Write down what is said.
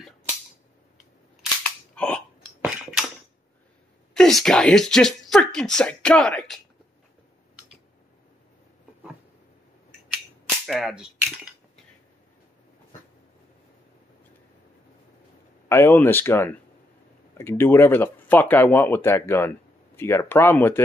Oh. This guy is just freaking psychotic. I own this gun. I can do whatever the fuck I want with that gun. If you got a problem with it,